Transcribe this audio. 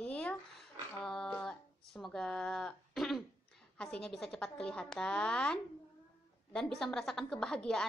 Semoga hasilnya bisa cepat kelihatan dan bisa merasakan kebahagiaan.